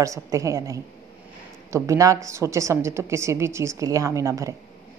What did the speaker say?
कर सकते हैं या नहीं। तो बिना सोचे समझे तो किसी भी चीज़ के लिए हामी ना भरें।